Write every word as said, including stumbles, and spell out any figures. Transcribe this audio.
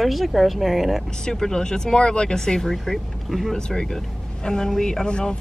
There's like rosemary in it. Super delicious. It's more of like a savory crepe, mm-hmm. but it's very good. And then we, I don't know if